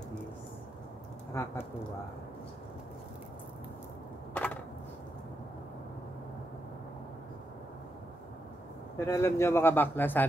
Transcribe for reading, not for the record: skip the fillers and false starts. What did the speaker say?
Nakakatuwa. Pero alam niyo mga bakla, sana